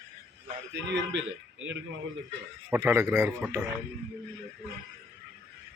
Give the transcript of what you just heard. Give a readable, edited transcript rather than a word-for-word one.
அடுத்து இனி വരുമ്പില്ലേ, ഇനി എടുക്കുമ്പോൾ. ஃபோட்டோ எடுக்கிறார், ஃபோட்டோ.